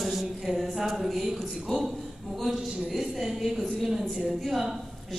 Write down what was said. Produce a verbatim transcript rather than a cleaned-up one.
Zadruge Ekocikop, mogoče če ne veste, Eko civilna iniciativa.